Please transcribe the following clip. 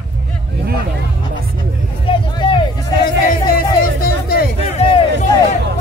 Stay, stay, stay, stay, stay, stay.